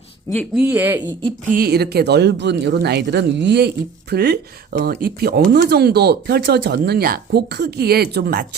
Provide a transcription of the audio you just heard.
이게 위에 이 잎이 이렇게 넓은 이런 아이들은 위에 잎이 어느 정도 펼쳐졌느냐 그 크기에 좀 맞춰.